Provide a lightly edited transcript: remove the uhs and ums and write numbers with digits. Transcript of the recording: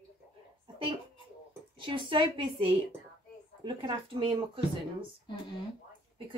I think she was so busy looking after me and my cousins because.